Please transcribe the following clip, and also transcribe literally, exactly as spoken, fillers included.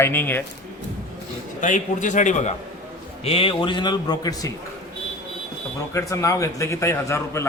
Lining आहे. ताई, पुढची साडी बघा. हे original brocade silk. तर ब्रोकेटचं नाव घेतलं की ताई हजार रुपये.